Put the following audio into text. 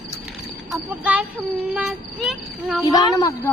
അപ്പൊ guys, ഇതാണ്.